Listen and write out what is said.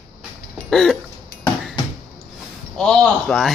Oh. Bye.